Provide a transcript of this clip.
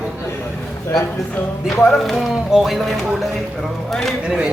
Di ko alam kung okay lang yung kulay, pero anyway.